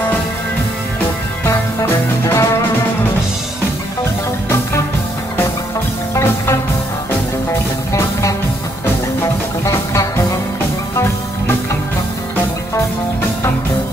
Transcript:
(no speech)